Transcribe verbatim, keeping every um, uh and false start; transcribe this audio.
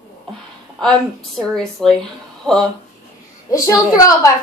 I'm seriously, huh. Okay. She'll throw up after.